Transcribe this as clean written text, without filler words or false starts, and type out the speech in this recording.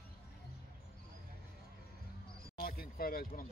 I like getting photos when I'm